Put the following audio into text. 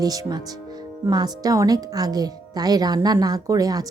ইলিশ মাছ। মাছটা অনেক আগের, তাই রান্না না করে আজ।